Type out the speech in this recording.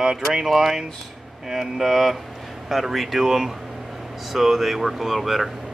Drain lines and how to redo them so they work a little better.